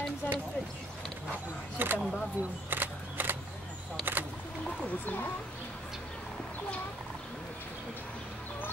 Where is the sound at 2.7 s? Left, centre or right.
Right.